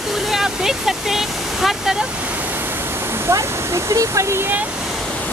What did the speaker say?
आप देख सकते हैं हर तरफ बर्फ बिखरी पड़ी है।